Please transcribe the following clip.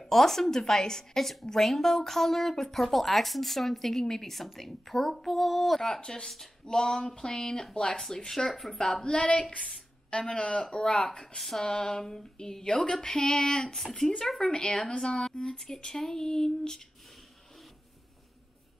Awesome device. It's rainbow colored with purple accents, so I'm thinking maybe something purple. Got just long plain black sleeve shirt from Fabletics. I'm gonna rock some yoga pants. These are from Amazon. Let's get changed.